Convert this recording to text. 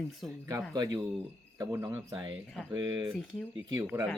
10 ครับก็อยู่ตำบลหนองน้ำใสอำเภอ สีคิ้ว สีคิ้วของเรา